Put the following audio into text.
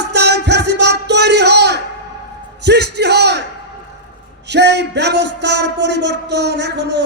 ফ্যাসিবাদ তৈরি হয়, সৃষ্টি হয়, সেই ব্যবস্থার পরিবর্তন এখনো।